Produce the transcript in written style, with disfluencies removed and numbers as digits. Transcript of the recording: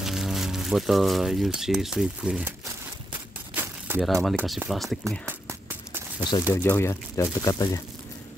Botol UC 1000 ini. Biar aman dikasih plastik nih. Nggak usah jauh-jauh ya, jarak dekat aja.